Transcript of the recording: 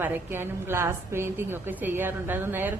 വരയ്ക്കാനും ഗ്ലാസ് പെയിന്റിങ്ങും ഒക്കെ ചെയ്യാറുണ്ട്. അത് നേരത്തെ.